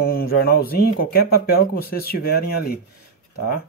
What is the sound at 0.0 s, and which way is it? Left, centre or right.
Speech, left.